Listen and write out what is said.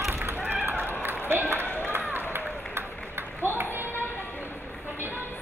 連絡します。法政大学竹之。